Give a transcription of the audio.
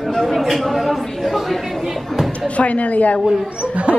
Finally, I will.